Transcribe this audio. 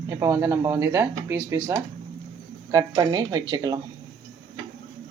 இப்போ வந்து நம்ம வந்து இதை பீஸ் பீஸாக கட் பண்ணி வச்சுக்கலாம்.